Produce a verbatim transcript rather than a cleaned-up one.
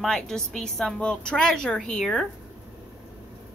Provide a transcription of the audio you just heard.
Might just be some little treasure here.